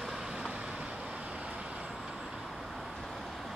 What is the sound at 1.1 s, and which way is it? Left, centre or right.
Vehicle, right.